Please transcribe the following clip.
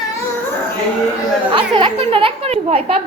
আচ্ছা, রাগ কর না, রাগ করে ভয় পাবে।